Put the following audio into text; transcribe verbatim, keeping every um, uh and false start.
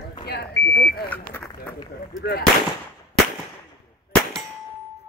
Yeah. This one? Um, Okay. We grab.